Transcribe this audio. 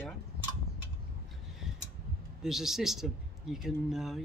There's a system you can